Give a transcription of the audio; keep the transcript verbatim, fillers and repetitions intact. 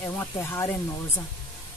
É uma terra arenosa.